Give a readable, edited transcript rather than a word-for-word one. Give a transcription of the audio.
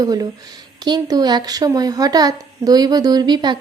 হলো। কিন্তু একসময় হঠাৎ দৈব দুর্বিপাকে।